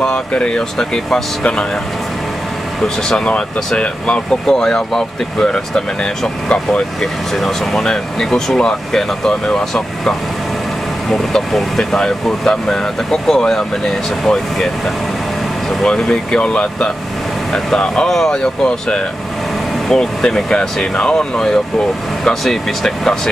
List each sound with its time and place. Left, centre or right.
0.0 s speech: centre
3.1 s speech: left
7.3 s speech: centre
15.8 s speech: centre